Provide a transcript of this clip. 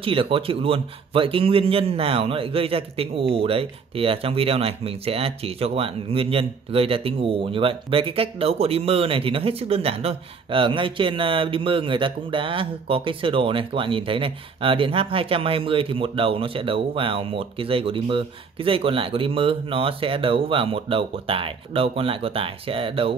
Chỉ là khó chịu luôn. Vậy cái nguyên nhân nào nó lại gây ra cái tiếng ù đấy? Thì trong video này mình sẽ chỉ cho các bạn nguyên nhân gây ra tiếng ù như vậy. Về cái cách đấu của dimmer này thì nó hết sức đơn giản thôi. Ở ngay trên dimmer người ta cũng đã có cái sơ đồ này, các bạn nhìn thấy này. Điện áp 220 thì một đầu nó sẽ đấu vào một cái dây của dimmer, cái dây còn lại của dimmer nó sẽ đấu vào một đầu của tải, đầu còn lại của tải sẽ đấu.